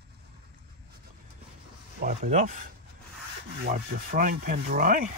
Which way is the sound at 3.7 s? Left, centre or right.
Right.